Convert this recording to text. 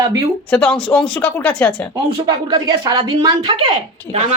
সে তো অংশু কাকুর কাছে আছে। অংশু কাকুর কাছে গিয়ে সারাদিন মান থাকে।